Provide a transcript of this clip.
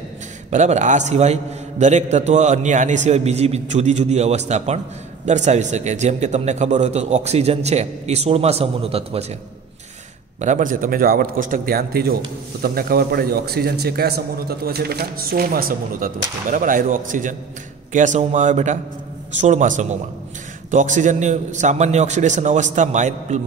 બરાબર? આ સિવાય દરેક તત્વ અન્ય આની સિવાય બીજી જુદી જુદી અવસ્થા પણ દર્શાવી શકે. જેમ કે તમને ખબર હોય તો ઓક્સિજન છે એ 16મા સમૂહનું તત્વ છે, બરાબર છે? તમે જો આવર્ત કોષ્ટક ધ્યાનથી જો તો તમને ખબર પડે છે, ઓક્સિજન છે કયા સમૂહનું તત્વ છે બેટા? 16મા સમૂહનું તત્વ છે, બરાબર? આયરો ઓક્સિજન કયા સમૂહમાં આવે બેટા? 16મા સમૂહમાં. તો ઓક્સિજનની સામાન્ય ઓક્સિડેશન અવસ્થા.